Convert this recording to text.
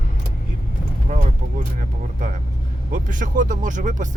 І в праве положення повертаємось. Бо пішохода може випасти.